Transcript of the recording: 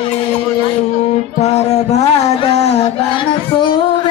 ऊपर भगवान।